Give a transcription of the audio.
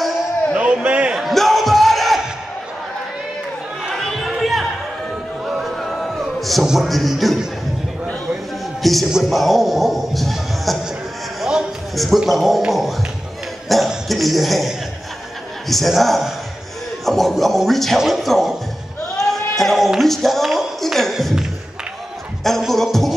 No man. Nobody. Hallelujah. So what did he do? He said, with my own arms. With my own arms. Now, give me your hand. He said, I'm gonna reach heaven throne, and I'm gonna reach down in earth, and I'm gonna pull.